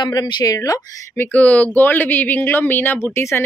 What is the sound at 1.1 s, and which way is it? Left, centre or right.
Speech, left.